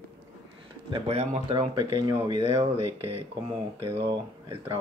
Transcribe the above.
Les voy a mostrar un pequeño video de cómo quedó el trabajo.